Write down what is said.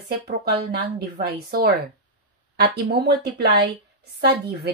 Reciprocal ng divisor. At imumultiply sa dividend.